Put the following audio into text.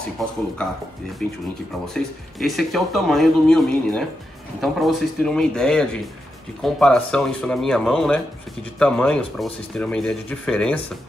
Posso colocar de repente o link para vocês. Esse aqui é o tamanho do Miyoo Mini, né? Então, para vocês terem uma ideia de comparação, isso na minha mão, né? Isso aqui de tamanhos, para vocês terem uma ideia de diferença.